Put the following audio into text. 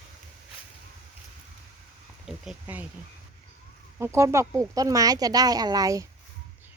ดูใกล้ๆนะ บางคนบอกปลูกต้นไม้จะได้อะไร